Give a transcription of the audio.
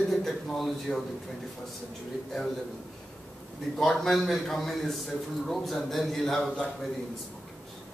The technology of the 21st century available. The Godman will come in his saffron robes and then he'll have a BlackBerry in his pocket.